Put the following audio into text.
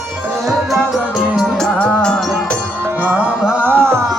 বাবা।